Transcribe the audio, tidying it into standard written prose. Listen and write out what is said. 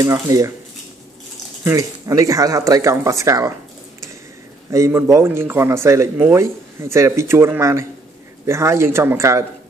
អ្នកគ្នានេះអានេះគេហៅថាត្រីកោណប៉ាស្កាល់ហើយមុនបងយើងគ្រាន់តែសេលេខ1ហើយសេតែពីរជួរហ្នឹងបាននេះវាហើយយើងចង់បង្កើត។